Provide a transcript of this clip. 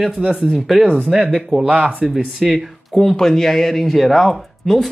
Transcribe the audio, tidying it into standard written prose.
Dessas empresas, né, Decolar, CVC, companhia aérea em geral, não